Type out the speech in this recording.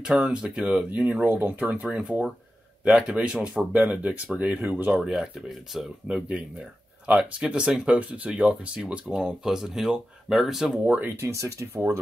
Turns the Union rolled on turn 3 and 4. The activation was for Benedict's brigade, who was already activated, so no gain there. All right, let's get this thing posted so y'all can see what's going on with Pleasant Hill. American Civil War, 1864, the